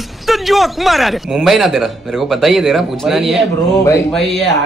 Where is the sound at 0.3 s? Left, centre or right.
Centre.